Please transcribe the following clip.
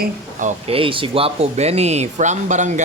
Okay, si Guapo Benny from Barangay